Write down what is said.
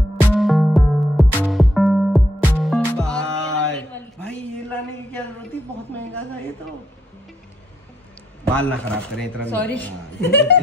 भाई ये लाने की क्या जरूरत थी, बहुत महंगा था ये तो। बाल ना खराब करें इतना। सॉरी।